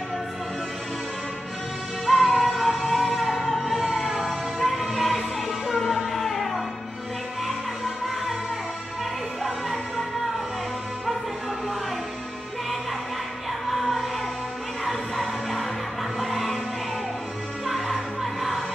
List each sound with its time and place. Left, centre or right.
2.0 s music: centre
9.4 s music: centre
13.7 s music: centre
17.6 s music: centre